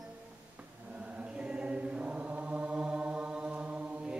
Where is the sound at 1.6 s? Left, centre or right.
Right.